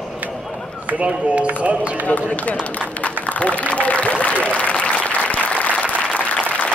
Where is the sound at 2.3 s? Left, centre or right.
Left.